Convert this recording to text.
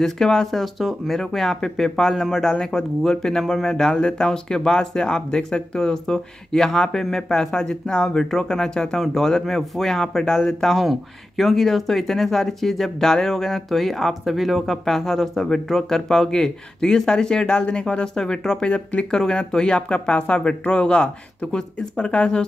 जिसके बाद से दोस्तों मेरे को यहाँ पे पेपाल नंबर डालने के बाद गूगल पे नंबर मैं डाल देता हूँ। उसके बाद से आप देख सकते हो दोस्तों यहाँ पे मैं पैसा जितना विड्रॉ करना चाहता हूँ डॉलर में वो यहाँ पे डाल देता हूँ, क्योंकि दोस्तों इतने सारी चीज़ जब डाले रहोगे ना तो ही आप सभी लोगों का पैसा दोस्तों विड्रॉ कर पाओगे। तो ये सारी चीज़ें डाल देने के बाद दोस्तों विड्रॉ पे जब क्लिक करोगे ना तो ही आपका पैसा विड्रॉ होगा। तो कुछ इस प्रकार से।